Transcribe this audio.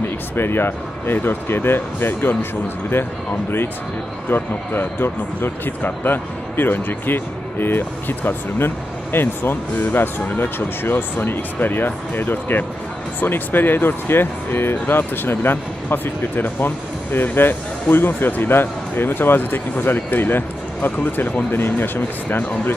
Xperia E4G'de ve görmüş olduğunuz gibi de Android 4.4.4 KitKat'la bir önceki KitKat sürümünün en son versiyonuyla çalışıyor Sony Xperia E4G. Sony Xperia E4G rahat taşınabilen hafif bir telefon ve uygun fiyatıyla, mütevazi teknik özellikleriyle akıllı telefon deneyimini yaşamak isteyen Android